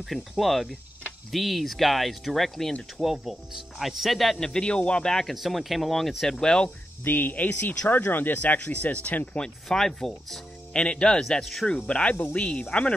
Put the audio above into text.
You can plug these guys directly into 12 volts. I said that in a video a while back, and someone came along and said, well, the AC charger on this actually says 10.5 volts. And it does, that's true. But I believe, I'm going to